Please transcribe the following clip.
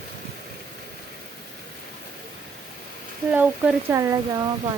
लवकर चालला जावा पाणी.